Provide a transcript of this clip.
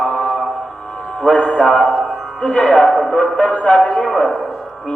वत्सा, तुझ्या या कठोरतप साधनेवर मी.